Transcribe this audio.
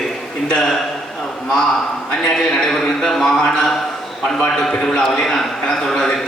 இந்த மன்னாரில் நடைபெறுகின்ற மாகாண பண்பாட்டு பெருவிழாவிலே நான் கலந்து கொள்வதற்கு.